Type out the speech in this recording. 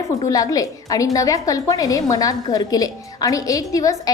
फुटू लागले आणि नव्या कल्पनेने मनात घर केले आणि एक दिवस.